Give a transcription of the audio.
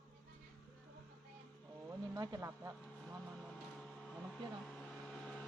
โอ้นินน้อยจะหลับแล้วนอนนอนนอนนอนน้องเปี้ยนอน